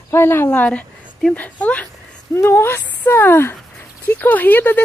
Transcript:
Vai lá, Lara. Tenta. Olha lá. Nossa! Que corrida.